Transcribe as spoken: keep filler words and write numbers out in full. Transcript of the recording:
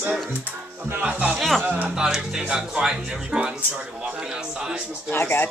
I thought I thought everything got quiet and everybody started walking outside. I got.